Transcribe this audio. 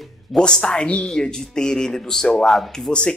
gostaria de ter ele do seu lado, que você